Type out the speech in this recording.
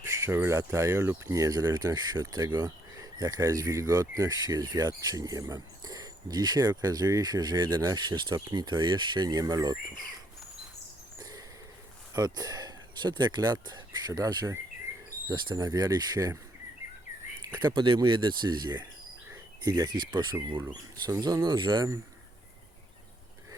Pszczoły latają lub nie, w zależności od tego, jaka jest wilgotność, czy jest wiatr, czy nie ma. Dzisiaj okazuje się, że 11 stopni to jeszcze nie ma lotów. Od setek lat pszczelarze zastanawiali się, kto podejmuje decyzję i w jaki sposób w ulu. Sądzono, że